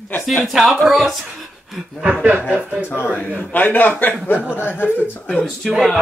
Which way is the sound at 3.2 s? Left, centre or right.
Left.